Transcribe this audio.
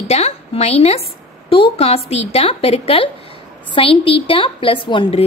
Theta minus 2 cos theta பெருக்கல் sine theta plus 1.